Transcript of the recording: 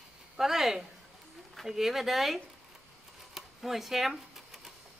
Con ơi, lấy ghế về đây. Ngồi xem.